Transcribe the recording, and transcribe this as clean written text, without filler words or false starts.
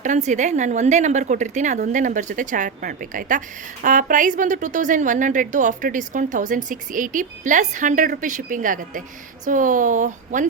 Patterns ಇದೆ. ನಾನು ಒಂದೇ ನಂಬರ್ ಕೊಟ್ಟಿರ್ತೀನಿ, ಅದೊಂದೇ ನಂಬರ್ ಜೊತೆ ಚಾಟ್ ಮಾಡಬೇಕಾಯ್ತಾ. ಪ್ರೈಸ್ ಬಂದು 2100ದು, after discount 1680 plus ₹100 shipping ಆಗುತ್ತೆ. ಸೊ ಒಂದು.